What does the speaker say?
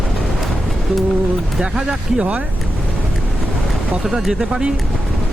তো দেখা যাক কি হয়, কতটা যেতে পারি।